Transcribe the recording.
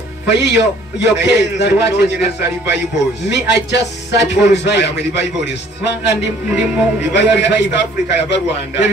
For you, you're okay that watches. Noonyereza revivals. Me, I just search for revival. I am a revivalist. Kubanga ndi mu Revival ya East revival. Africa yava Rwanda.